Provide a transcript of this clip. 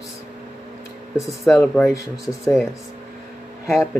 This is celebration, success, happiness.